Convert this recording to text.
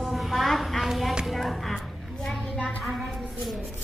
4 ayat 6a. Dia tidak ada di sini.